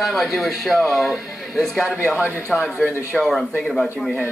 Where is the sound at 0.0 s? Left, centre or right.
Centre.